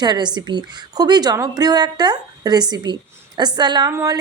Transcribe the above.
Recipe, খুবই জনপ্রিয় একটা রেসিপি। আসসালামু।